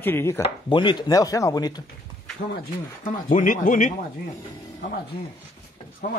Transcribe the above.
Tiririca. Bonito. Não é você não, bonito. Ramadinho, ramadinho. Bonito, bonito. Ramadinha, ramadinha.